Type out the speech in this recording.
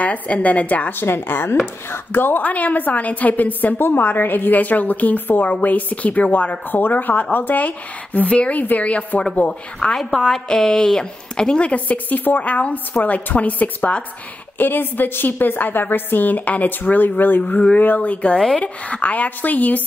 S and then a dash and an M. Go on Amazon and type in Simple Modern if you guys are looking for ways to keep your water cold or hot all day. Very, very affordable. I bought a, I think like a 64 ounce for like 26 bucks. It is the cheapest I've ever seen, and it's really, really, really good. I actually use